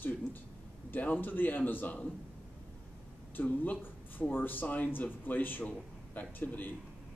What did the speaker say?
Student down to the Amazon to look for signs of glacial activity.